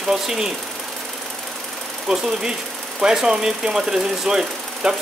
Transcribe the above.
Ativar o sininho. Gostou do vídeo? Conhece um amigo que tem uma 318? Tá.